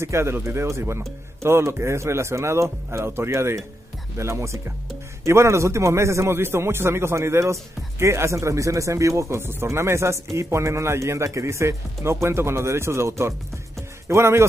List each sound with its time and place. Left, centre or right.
0.0 s a man's voice: right